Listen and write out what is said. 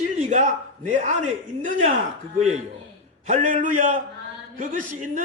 진리가 내 안에 있느냐 그거예요. 할렐루야. 그것이 있는.